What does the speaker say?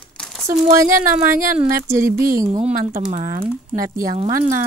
Semuanya namanya net, jadi bingung teman-teman. Net yang mana?